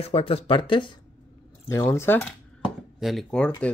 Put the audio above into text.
Cuartas partes de onza de licor de